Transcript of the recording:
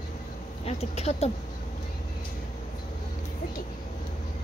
I have to cut the freaking.